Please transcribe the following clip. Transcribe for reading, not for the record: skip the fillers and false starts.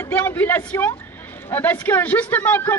Déambulation, parce que justement, quand